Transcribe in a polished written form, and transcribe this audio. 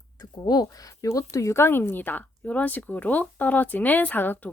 두고 요것도 유광입니다. 이런 식으로 떨어지는 사각.